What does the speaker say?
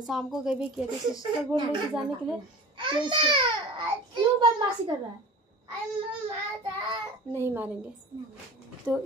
शाम को गई भी किया थी, सिस्टर बोल रही थी जाने के लिए, तो क्यों बदमाशी कर रहा है? नहीं मारेंगे। तो।